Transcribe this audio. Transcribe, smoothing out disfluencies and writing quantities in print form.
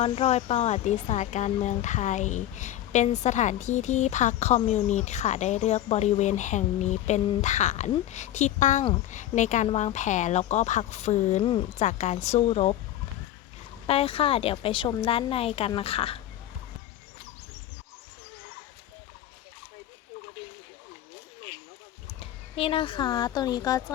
อนรอยประวัติศาสตร์การเมืองไทย เป็นสถานที่ที่พรรคคอมมิวนิสต์ค่ะได้เลือกบริเวณแห่งนี้เป็นฐานที่ตั้งในการวางแผนแล้วก็พักฟื้นจากการสู้รบ ไปค่ะ เดี๋ยวไปชมด้านในกันนะคะ นี่นะคะ ตรงนี้ก็จะ